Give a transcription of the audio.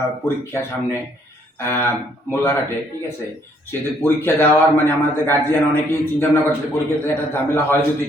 পরীক্ষা সামনে মোল্লারহাটে, ঠিক আছে, সেদিন পরীক্ষা দেওয়ার মানে আমাদের গার্জিয়ান অনেকেই চিন্তা ভাবনা করছে পরীক্ষাতে একটা ঝামেলা হয় যদি।